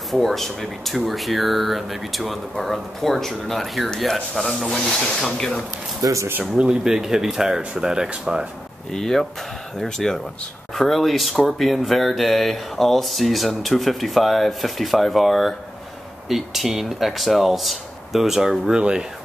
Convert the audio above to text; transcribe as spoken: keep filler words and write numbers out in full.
Four, so maybe two are here and maybe two on the are on the porch, or they're not here yet, but I don't know when he's gonna come get them. Those are some really big heavy tires for that X five. Yep, there's the other ones. Pirelli Scorpion Verde, all season, two fifty-five, fifty-five R, eighteen X Ls. Those are really,